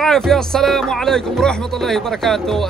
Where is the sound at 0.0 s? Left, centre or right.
Centre.